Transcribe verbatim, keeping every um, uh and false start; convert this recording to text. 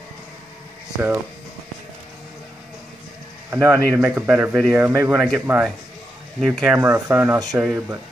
So I know I need to make a better video. Maybe when I get my new camera or phone, I'll show you, but.